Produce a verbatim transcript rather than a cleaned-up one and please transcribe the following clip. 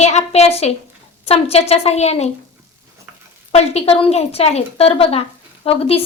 हे आप्पे असे चमच्याच्या साह्याने पलटी करून घ्यायचे आहेत. तर बघा, अगदी.